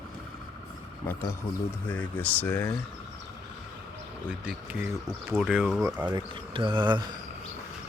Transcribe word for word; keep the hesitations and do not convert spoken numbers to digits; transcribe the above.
মাথা হলুদ হয়ে গেছে। ওইদিকে উপরেও আরেকটা।